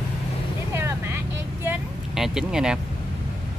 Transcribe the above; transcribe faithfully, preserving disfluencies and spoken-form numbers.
Tiếp theo là mã E chín. E chín nha anh em.